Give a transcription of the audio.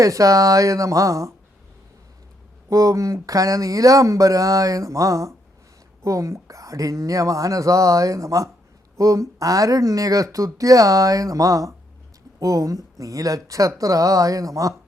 ായ നമ. ഓം ഘനനീലാംബരായ നമ. ഓം കാഠിന്യമാനസായ നമ. ഓം ആരണ്യകസ്തുത്യായ നമ. ഓം നീലച്ഛത്രായ നമ.